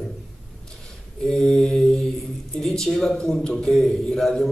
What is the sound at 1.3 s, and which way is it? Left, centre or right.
Mantra, centre.